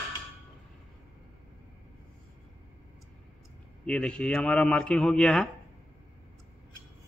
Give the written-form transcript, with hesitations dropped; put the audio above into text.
ये देखिए, ये हमारा मार्किंग हो गया है।